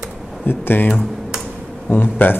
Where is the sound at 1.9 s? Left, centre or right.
Left.